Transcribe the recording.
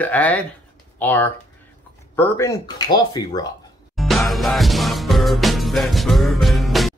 To add our bourbon coffee rub. I like my bourbon, that bourbon.